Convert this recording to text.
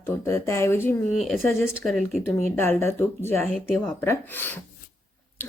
तर त्याऐवजी मी सजेस्ट करेल की तुम्ही डालडा तूप जे आहे ते वापरा.